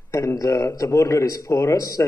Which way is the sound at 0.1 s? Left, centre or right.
Left.